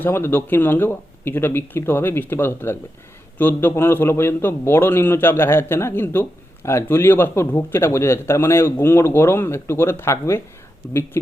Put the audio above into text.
আমাদের দক্ষিণবঙ্গেও কিছুটা বিক্ষিপ্তভাবে বৃষ্টিপাত হতে থাকবে। 14, 15, 16 পর্যন্ত বড় নিম্নচাপ দেখা যাচ্ছে না, কিন্তু জলীয় বাষ্প ঢুকছে এটা বোঝা যাচ্ছে। তার মানে গুমোট গরম একটু করে থাকবে, বিক্ষিপ্ত।